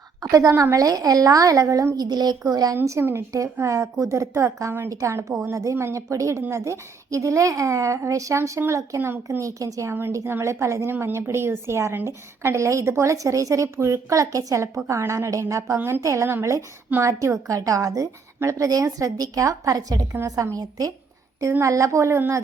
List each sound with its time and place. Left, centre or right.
0.2 s a woman's voice: right
2.0 s speech: right
2.4 s a woman's voice: right
3.0 s a woman's voice: right
9.9 s a woman's voice: right
20.6 s a woman's voice: right
21.6 s a woman's voice: right